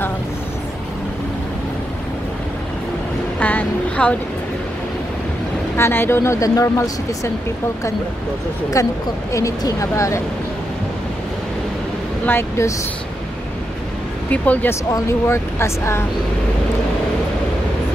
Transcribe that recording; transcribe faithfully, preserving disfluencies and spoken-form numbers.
And how and I don't know the normal citizen people can can cook anything about it. Like those people just only work as a.